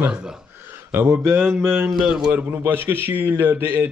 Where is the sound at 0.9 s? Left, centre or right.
Right.